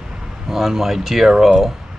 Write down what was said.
On my DRO.